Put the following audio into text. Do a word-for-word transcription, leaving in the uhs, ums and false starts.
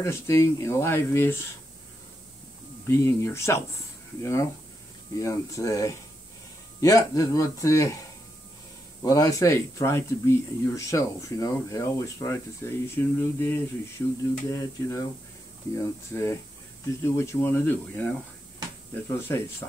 Hardest thing in life is being yourself, you know. And uh, yeah, that's what uh, what I say. Try to be yourself, you know. They always try to say you shouldn't do this, you should do that, you know. And uh, just do what you want to do, you know. That's what I say. It's the